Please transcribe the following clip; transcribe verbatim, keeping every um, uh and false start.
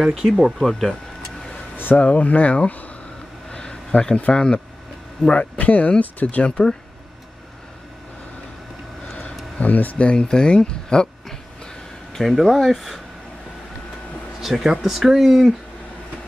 Got a keyboard plugged up. So now, if I can find the right pins to jumper on this dang thing. Oh, came to life. Let's check out the screen.